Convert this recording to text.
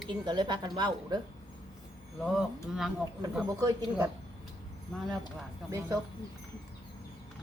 กินก็เลยพากันเว้าเด้อ โลกนางออก มันก็บ่เคยกินกับ มาแล้วบักหลา เบซก